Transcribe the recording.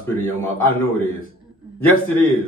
Spit in your mouth. I know it is. Yes, it is.